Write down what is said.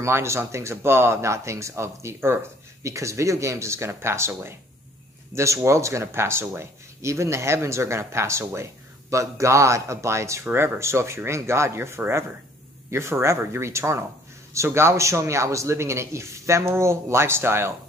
Mind is on things above, not things of the earth. Because video games is going to pass away. This world's going to pass away. Even the heavens are going to pass away. But God abides forever. So if you're in God, you're forever. You're forever. You're eternal. So God was showing me I was living in an ephemeral lifestyle.